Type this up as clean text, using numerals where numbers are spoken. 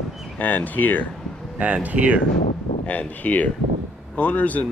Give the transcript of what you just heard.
And here, and here, and here. Owners and